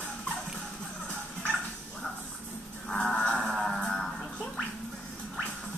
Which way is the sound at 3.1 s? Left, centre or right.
Centre.